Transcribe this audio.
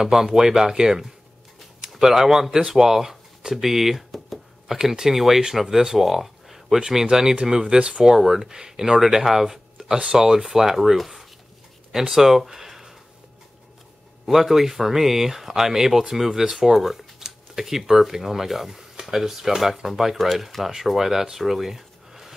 Bump way back in. But I want this wall to be a continuation of this wall, which means I need to move this forward in order to have a solid flat roof. And so, luckily for me, I'm able to move this forward. I keep burping, oh my god. I just got back from a bike ride. Not sure why that's really